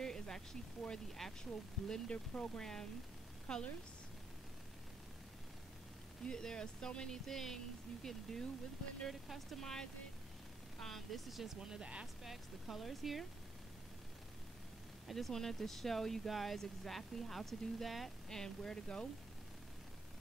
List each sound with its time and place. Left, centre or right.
0.0 s speech: centre
2.0 s speech: left
6.2 s speech: centre
9.6 s speech: centre
10.9 s speech: centre
11.6 s speech: right
12.2 s speech: centre
15.0 s speech: centre
18.3 s speech: centre